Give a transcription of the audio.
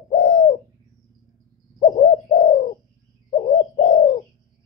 (no speech)